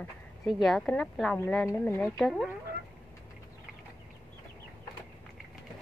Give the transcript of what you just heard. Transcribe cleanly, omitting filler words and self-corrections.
sẽ dỡ cái nắp lồng lên để mình lấy trứng.